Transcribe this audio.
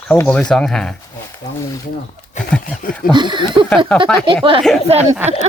เขาวงกลมไป25 ออก21ใช่ไหม ว่าซั่น